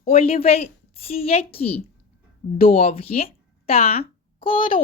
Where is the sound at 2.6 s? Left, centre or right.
Left.